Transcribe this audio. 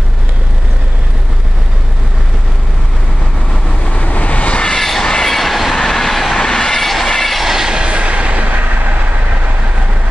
(no speech)